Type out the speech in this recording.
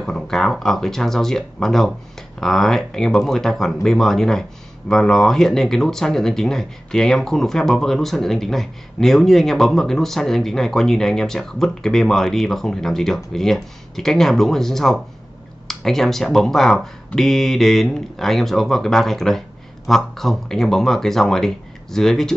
Khoản quảng cáo ở cái trang giao diện ban đầu. Đấy, anh em bấm vào cái tài khoản BM như này và nó hiện lên cái nút xác nhận danh tính này, thì anh em không được phép bấm vào cái nút xác nhận danh tính này. Nếu như anh em bấm vào cái nút xác nhận danh tính này, coi như là anh em sẽ vứt cái BM này đi và không thể làm gì được, được chưa nhỉ? Thì cách làm đúng là như sau. Anh em sẽ bấm vào đi đến, anh em sẽ bấm vào cái ba gạch ở đây, hoặc không anh em bấm vào cái dòng này đi, dưới cái chữ.